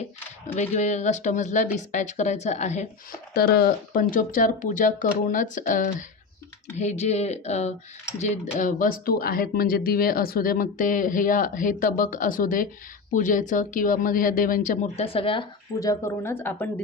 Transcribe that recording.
वेगवेगळ्या कस्टमर्सला डिस्पॅच करायचं आहे. तर पंचोपचार पूजा करूनच हे जे जे वस्तू आहेत, म्हणजे दिवे असू दे, मग ते हे तबक असू दे पूजेचं किंवा मग ह्या देवांच्या मूर्त्या, सगळ्या पूजा करूनच आपण.